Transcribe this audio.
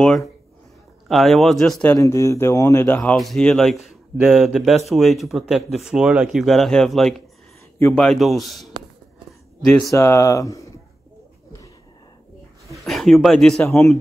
I was just telling the owner of the house here, like the best way to protect the floor, like you gotta have, like you buy those, this you buy this at Home.